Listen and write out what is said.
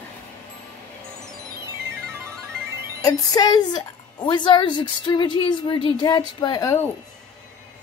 It says Wizar's extremities were detached by O.